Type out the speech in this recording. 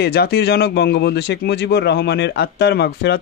জাতির জনক বঙ্গবন্ধু শেখ মুজিবুর রহমানের আত্মার মাগফিরাত।